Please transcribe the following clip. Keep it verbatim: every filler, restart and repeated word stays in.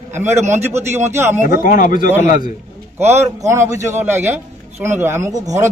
ଆମେ ଗୋଟେ ମଞ୍ଜି ପୋତିକି ମଧ୍ୟ ଆମକୁ ଏବେ କଣ ଅଭିଯୋଗ କଲା ଆଜି? କଣ ଅଭିଯୋଗ କଲା ଆଜ୍ଞା, ଶୁଣନ୍ତୁ, ଆମକୁ ଘର।